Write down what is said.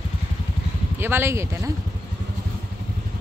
ये वाला ही गेट है ना?